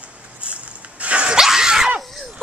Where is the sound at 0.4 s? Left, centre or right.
Right.